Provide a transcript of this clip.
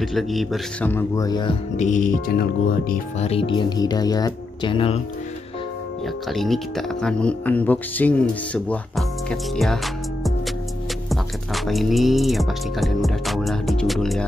Balik lagi bersama gua ya di channel gua di Faridian Hidayat channel. Ya, kali ini kita akan mengunboxing sebuah paket ya. Paket apa ini? Ya pasti kalian udah tahu lah di judul ya.